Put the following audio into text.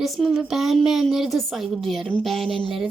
Resmimi beğenmeyenlere de saygı duyarım. Beğenenlere.